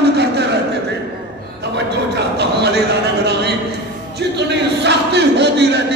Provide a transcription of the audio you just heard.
करते रहते थे। तवज्जो चाहता हूँ अली गिरामी, जितनी सख्ती होती रहती।